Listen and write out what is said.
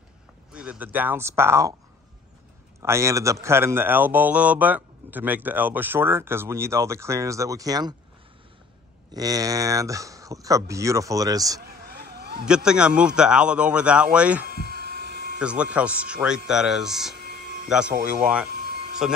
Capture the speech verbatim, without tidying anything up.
Completed the downspout. I ended up cutting the elbow a little bit to make the elbow shorter because we need all the clearance that we can. And look how beautiful it is. Good thing I moved the outlet over that way, because look how straight that is. That's what we want. So now.